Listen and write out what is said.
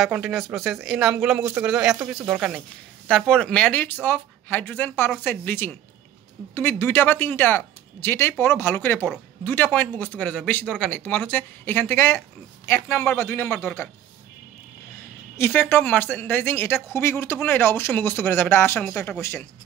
Continuous process, এই নামগুলো মুখস্থ করে যাও, এত কিছু দরকার নেই। তারপর merits of hydrogen peroxide bleaching, তুমি দুইটা বা তিনটা যেটাই পড়ো ভালো করে পড়ো, দুইটা পয়েন্ট মুখস্থ করে যাও, বেশি দরকার নেই। তোমার হচ্ছে এখান থেকে 1 নাম্বার বা 2 নাম্বার দরকার। Effect of merchandising, এটা খুবই গুরুত্বপূর্ণ, এটা অবশ্যই মুখস্থ করে যাবে, এটা আসার মতো একটা কোশ্চেন।